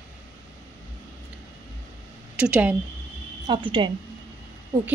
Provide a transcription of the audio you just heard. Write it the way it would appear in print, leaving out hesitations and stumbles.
To 10, up to 10. Okay.